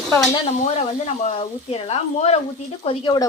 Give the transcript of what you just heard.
இப்போ வந்து அந்த மோரை வந்து நம்ம ஊற்றிடலாம். மோரை ஊற்றிட்டு கொதிக்க விட.